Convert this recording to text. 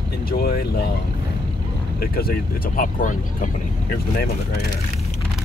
Enjoy love. Because it's a popcorn company. Here's the name of it right here.